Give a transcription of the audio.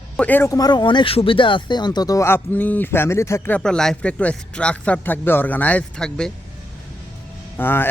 তো এরকম আরও অনেক সুবিধা আছে। অন্তত আপনি ফ্যামিলি থাকলে আপনার লাইফটা একটু স্ট্রাকচার থাকবে, অর্গানাইজ থাকবে।